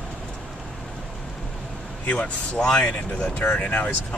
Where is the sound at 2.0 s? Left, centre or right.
Left.